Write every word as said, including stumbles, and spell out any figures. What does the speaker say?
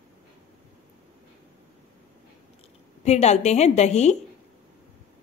फिर डालते हैं दही।